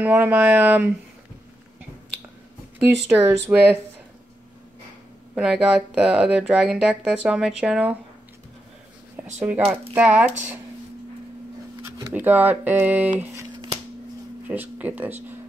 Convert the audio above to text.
One of my boosters with when I got the other dragon deck that's on my channel. Yeah, so we got that. We got a, just get this.